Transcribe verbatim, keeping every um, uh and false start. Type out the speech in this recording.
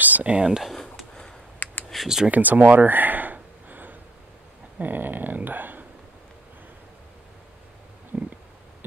And she's drinking some water. And